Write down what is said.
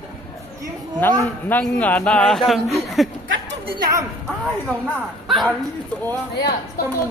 Nang nga na. Ka tu di nam. Ai lo na. Gari to. Aya,